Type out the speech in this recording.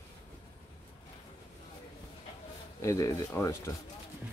এই যে অরেঞ্জটা।